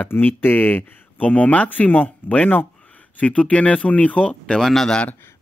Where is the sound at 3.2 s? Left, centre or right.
Left.